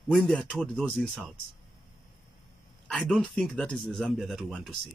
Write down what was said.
when they are told those insults. I don't think that is the Zambia that we want to see.